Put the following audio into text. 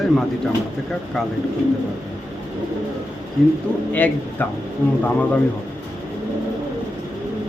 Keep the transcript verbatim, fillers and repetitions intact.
মাদিটা আমার থেকে কালেক্ট করতে পারবেন, কিন্তু একদম কোনো দামাদামি হবে না।